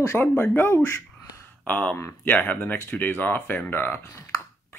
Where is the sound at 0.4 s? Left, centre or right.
Left.